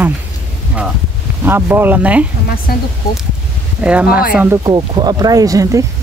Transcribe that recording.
Ó. A bola, né? A maçã do coco. É a maçã do coco. Ó pra aí, gente.